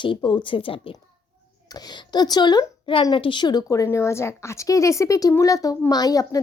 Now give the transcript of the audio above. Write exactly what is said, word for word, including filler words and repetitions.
পৌঁছে যাবে। তো চলুন রান্নাটি শুরু করে নেওয়া যাক। আজকে এই রেসিপিটি মূলত মাই আপনাদের।